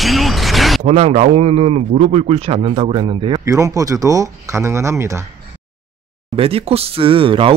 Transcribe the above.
권왕 라오우는 무릎을 꿇지 않는다고 그랬는데요. 이런 포즈도 가능은 합니다. 메디코스 라오.